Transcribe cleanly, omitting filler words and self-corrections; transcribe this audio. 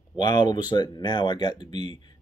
Why all of a sudden now I got to be